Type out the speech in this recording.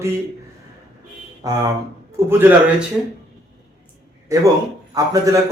উপজেলা রয়েছে এবং আপনার জেলায়।